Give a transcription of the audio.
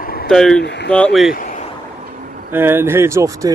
Down that way and heads off to